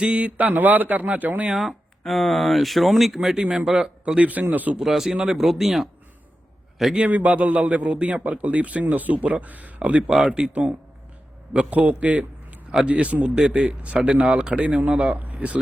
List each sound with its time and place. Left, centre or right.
0.0 s a man's voice: right
1.5 s speech: centre
3.4 s a man's voice: right
4.8 s speech: centre
7.1 s a man's voice: right
10.2 s speech: centre
10.5 s speech: right
13.3 s speech: centre
13.7 s a man's voice: right
14.8 s speech: right